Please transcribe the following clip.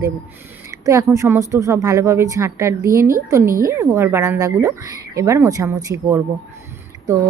দেবো। তো এখন সমস্ত সব ভালোভাবে ঝাঁটটাট দিয়ে নিই, তো নিয়ে ঘর বারান্দাগুলো এবার মোছামুছি করব। তো।